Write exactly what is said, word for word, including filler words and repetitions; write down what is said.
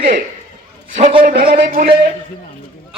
সকল ভেদাভেদ ভুলে।